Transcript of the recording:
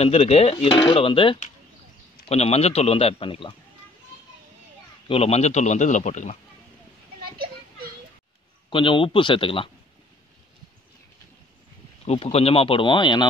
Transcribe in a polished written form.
வெந்திருக்கு. இது கூட வந்து கொஞ்சம் மஞ்சத்தூள் வந்து ஆட் பண்ணிக்கலாம். இவ்வளோ மஞ்சத்தூள் வந்து இதில் போட்டுக்கலாம். கொஞ்சம் உப்பு சேர்த்துக்கலாம். உப்பு கொஞ்சமாக போடுவோம், ஏன்னா